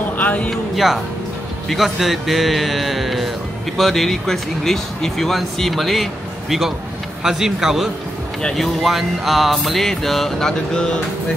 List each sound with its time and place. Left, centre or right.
0.2 s a sound: centre
0.5 s speech: centre
7.2 s speech: centre
8.4 s speech: centre